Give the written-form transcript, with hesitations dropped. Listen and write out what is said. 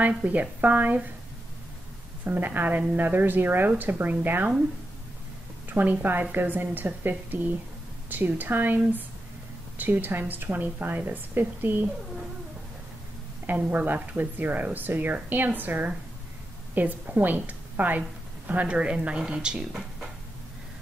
We get 5. So I'm going to add another 0 to bring down. 25 goes into 50 2 times. 2 times 25 is 50. And we're left with 0. So your answer is 0.592.